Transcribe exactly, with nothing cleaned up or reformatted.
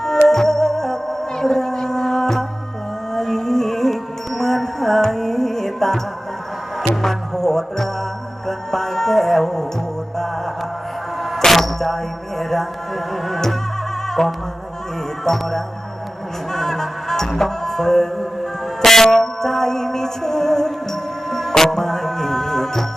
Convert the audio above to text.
เลิก รักไป เหมือนให้ ตาย มันโหดร้ายเกินไปแก้วตา จอมใจไม่รัก ก็ไม่ต้องรัก ต้องฝืน จอมใจไม่ชื่น ก็ไม่ ต้อง